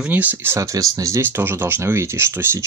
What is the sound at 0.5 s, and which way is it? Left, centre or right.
Speech, right.